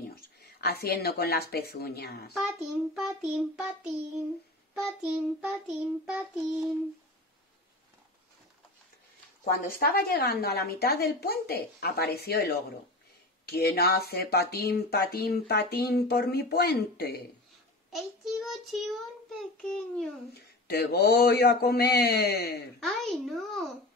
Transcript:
Haciendo con las pezuñas. Patín, patín, patín. Patín, patín, patín. Cuando estaba llegando a la mitad del puente, apareció el ogro. ¿Quién hace patín, patín, patín por mi puente? El chivo chivón pequeño. ¡Te voy a comer! ¡Ay, no!